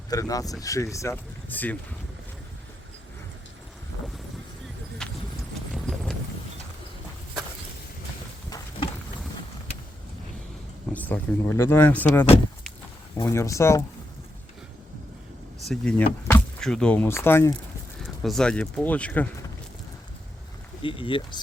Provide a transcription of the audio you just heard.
13 67. Ось так він виглядає всередині. Універсал. Сидіння в чудовому стані. Ззаді полочка. І є.